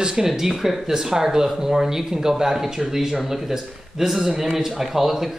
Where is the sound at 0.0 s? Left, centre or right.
Right.